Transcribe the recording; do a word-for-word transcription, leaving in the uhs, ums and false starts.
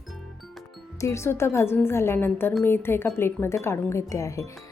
तीळसुद्धा भाजून झाल्यानंतर मी इथे एका प्लेटमध्ये काढून घेते आहे.